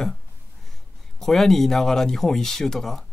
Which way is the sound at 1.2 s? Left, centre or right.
Centre.